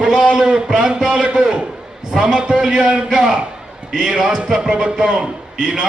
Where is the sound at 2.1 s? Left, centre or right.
Right.